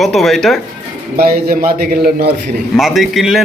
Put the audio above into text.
কত ভাই এটা? ভাই, এই যে মাদি কিনলে নর ফ্রি। মাদি কিনলে।